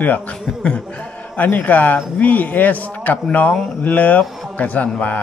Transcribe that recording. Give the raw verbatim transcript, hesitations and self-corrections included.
ชือก อันนี้ก็ วี เอส กับน้องเลิฟกะสันว่า